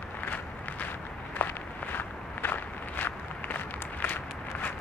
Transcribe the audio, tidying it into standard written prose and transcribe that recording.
(no speech)